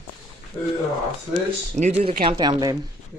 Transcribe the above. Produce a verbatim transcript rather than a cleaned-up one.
You do the countdown, babe.